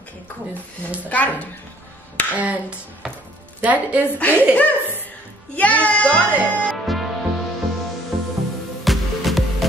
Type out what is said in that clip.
Okay, cool. There's no such thing. Got it. And that is it. Yeah! You got it.